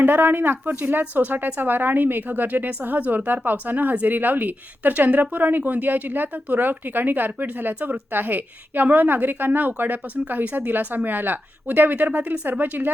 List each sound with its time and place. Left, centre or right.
0.0 s speech: right